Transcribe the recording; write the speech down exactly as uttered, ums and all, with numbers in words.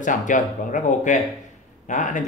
Sòng chơi vẫn rất ok. Đó, anh em.